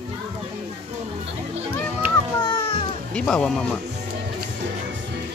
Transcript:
Di bawah, Mama.